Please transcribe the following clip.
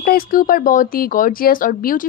Price के ऊपर बहुत ही गॉर्जियस और ब्यूटीफुल।